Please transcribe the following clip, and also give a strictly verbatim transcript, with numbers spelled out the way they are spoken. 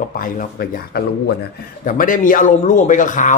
ก็ไปเราก็อยากก็รู้นะแต่ไม่ได้มีอารมณ์ร่วมไปกับข่าว